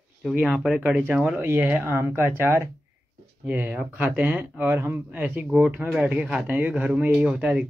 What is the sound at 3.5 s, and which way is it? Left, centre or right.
Speech, right.